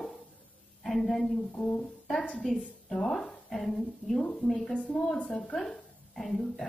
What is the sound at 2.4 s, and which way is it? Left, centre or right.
A woman's voice, centre.